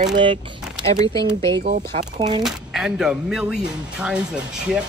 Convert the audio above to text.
Garlic, everything bagel, popcorn. And a million kinds of chips.